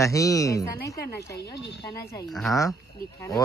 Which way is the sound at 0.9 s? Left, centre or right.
Left.